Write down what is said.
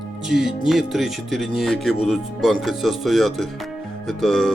Ті дні, 3-4 дні, які будуть банка ця стояти, це.